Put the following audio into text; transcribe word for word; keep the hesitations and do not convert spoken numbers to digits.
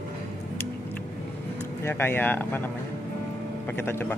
Ya kayak apa namanya? Apa kita coba.